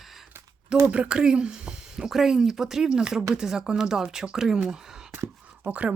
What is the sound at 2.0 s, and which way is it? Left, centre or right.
Speech, centre.